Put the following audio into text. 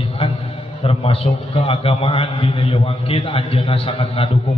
Termasuk keagamaan di ieu wangkid anjeunna sangat ngadukung.